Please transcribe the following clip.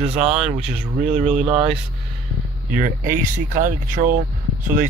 Design, which is really, really nice. Your AC climate control. So they